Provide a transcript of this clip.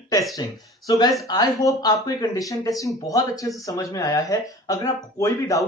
Testing. So guys, I hope आपको ये condition testing बहुत अच्छे से समझ में आया है। अगर आपको कोई भी डाउट